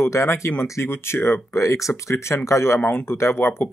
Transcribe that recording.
होता है ना कि मंथली कुछ एक सब्सक्रिप्शन का जो अमाउंट होता है वो आपको।